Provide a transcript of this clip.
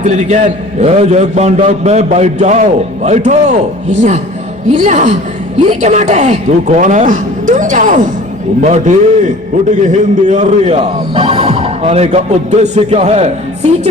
ഇരിക്കാൻ. ये जग मंडप में बैठ जाओ, बैठो। ഇല്ല ഇല്ല, ഇരിക്ക മാട്ടേ. तू कौन है? തും ജാओ. കുമ്മാട്ടി, കുട്ടിക്ക് ഹിന്ദി അറിയാം. आने का उद्देश्य क्या है? സീറ്റ്.